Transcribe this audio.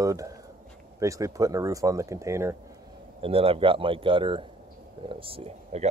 Basically putting a roof on the container, and then I've got my gutter. Let's see, I got